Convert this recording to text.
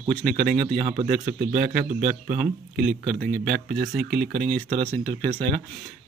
कुछ नहीं करेंगे तो यहाँ पर देख सकते हैं बैक है, तो बैक पे हम क्लिक कर देंगे। बैक पे जैसे ही क्लिक करेंगे इस तरह से इंटरफेस आएगा।